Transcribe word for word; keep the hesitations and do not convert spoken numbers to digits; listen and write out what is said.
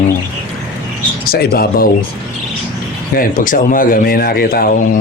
Sa ibabaw. Ngayon, pag sa umaga may nakita akong